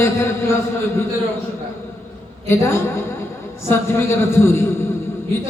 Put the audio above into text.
এখানে ক্লাসরুমের ভিতরের অংশটা, এটা সার্টিফিকেট থিওরি। ভিতরে।